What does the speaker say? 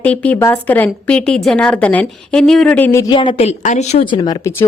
TP Bhaskaran, PT Janardhanan എന്നിവരുടെ നിര്യാണത്തിൽ അനുശോചനമർപ്പിച്ചു.